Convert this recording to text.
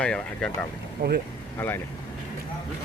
อาจารย์เต่า โอเค อะไรเนี่ย